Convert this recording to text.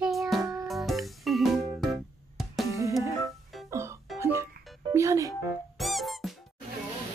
미안해.